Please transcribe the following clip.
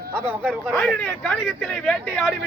ஆமா, உட்காரு உட்காரு. ஆரணிய காணிகத்திலே வேட்டையாடி.